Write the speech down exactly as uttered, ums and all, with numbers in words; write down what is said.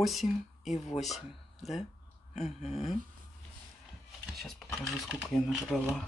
Восемь и восемь, да? Угу. Сейчас покажу, сколько я нажрала.